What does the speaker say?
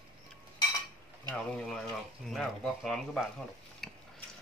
นาวลงจักหน่อยพี่น้อง นาวก็บ่หอมคือบ้านเฮาดอก